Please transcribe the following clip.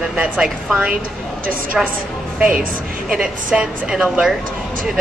That's like find distress face, and it sends an alert to the